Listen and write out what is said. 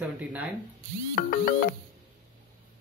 79.